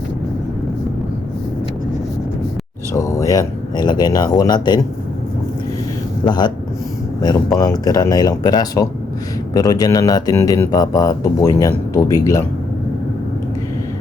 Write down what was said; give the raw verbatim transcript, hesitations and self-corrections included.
So ayan, ilagay na ho natin lahat. Mayroon pang ang tira na ilang piraso. Pero dyan na natin din papatubuin yan, tubig lang.